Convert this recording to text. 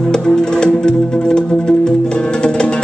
(no speech)